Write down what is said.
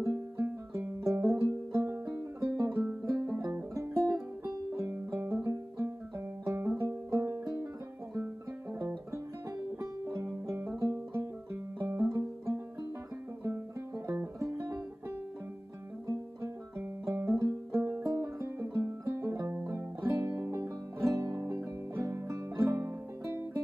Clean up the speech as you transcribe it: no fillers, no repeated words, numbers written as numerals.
(no speech)